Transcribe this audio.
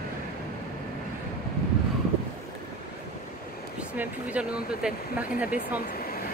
Je sais même plus vous dire le nom de l'hôtel, Marina Bay Sands.